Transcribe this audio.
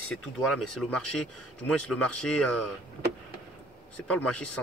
C'est tout droit là, mais c'est le marché, du moins c'est le marché, c'est pas le marché.